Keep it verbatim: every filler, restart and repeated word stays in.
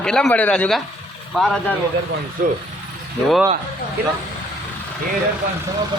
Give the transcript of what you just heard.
કેટલામાં પડ્યો રાજુ કા? બાર હજાર. હજાર પાંચસો. જો. કેટલા? બે હજાર પાંચસોમાં.